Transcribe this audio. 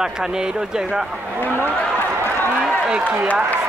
Caneiro llega 1 y Equidad.